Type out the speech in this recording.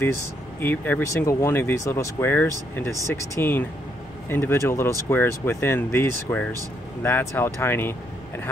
Every single one of these little squares into 16 individual little squares within these squares. That's how tiny and